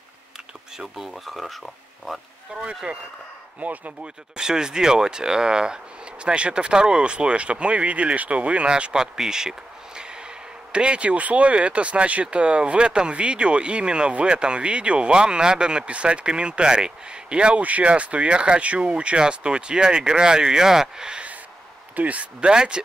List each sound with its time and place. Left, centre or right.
0.7 s speech: centre
2.5 s speech: centre
3.6 s speech: right
4.4 s speech: centre
21.9 s speech: right
22.5 s speech: centre